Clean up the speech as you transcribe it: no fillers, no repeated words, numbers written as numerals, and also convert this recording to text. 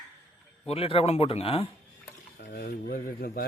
1 லிட்டரா கூட போட்டுருங்க. ஒரு லிட்டர்.